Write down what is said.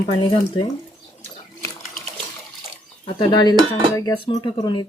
पाणी घालतोय. आता डाळीला चांगला गॅस मोठा करून.